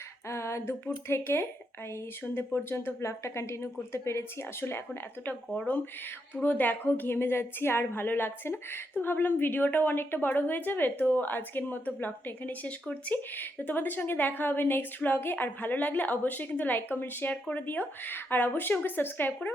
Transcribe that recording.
দুপুর থেকে এই সন্ধে পর্যন্ত ব্লগটা কন্টিনিউ করতে পেরেছি। আসলে এখন এতটা গরম, পুরো দেখো ঘেমে যাচ্ছি, আর ভালো লাগছে না। তো ভাবলাম ভিডিওটাও অনেকটা বড় হয়ে যাবে, তো আজকের মতো ব্লগটা এখানেই শেষ করছি। তো তোমাদের সঙ্গে দেখা হবে নেক্সট ব্লগে। আর ভালো লাগলে অবশ্যই কিন্তু like, comment, share করে দিও, আর অবশ্যই আমাকে সাবস্ক্রাইব করে।